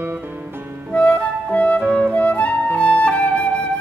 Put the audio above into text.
(no speech)